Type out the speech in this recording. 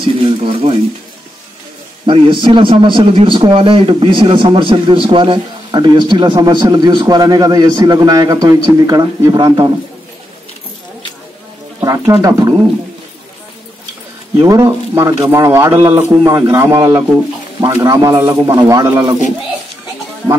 నియోజకవర్గం అయింది. మరి ఎస్సీల సమస్యలు తీర్చుకోవాలి, ఇటు బీసీల సమస్యలు తీర్చుకోవాలి, అటు ఎస్టీల సమస్యలు తీర్చుకోవాలనే కదా ఎస్సీలకు నాయకత్వం ఇచ్చింది ఇక్కడ ఈ ప్రాంతంలో. మరి అట్లాంటప్పుడు ఎవరో మన వాడలకు, మన గ్రామాలకు, మన వాడలకు, మన.